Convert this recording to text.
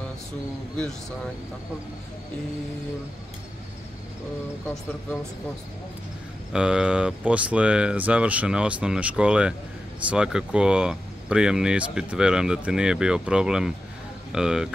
Su bliže sa nekim takvom i kao što rekao, veoma su ponosni. Posle završene osnovne škole, svakako prijemni ispit, verujem da ti nije bio problem.